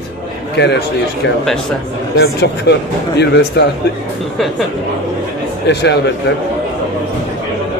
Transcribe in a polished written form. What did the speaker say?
Keresni is kell. Persze. Nem csak investálni. És elmentem.